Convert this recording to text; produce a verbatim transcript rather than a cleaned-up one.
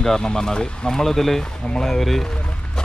കാരണം പറഞ്ഞാൽ നമ്മളിതിൽ നമ്മളെ ഒരു.